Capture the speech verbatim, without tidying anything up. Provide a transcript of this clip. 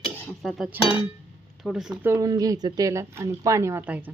असं आता छान थोडंसं तळून घ्यायचं तेलात आणि पाणी वाटायचं.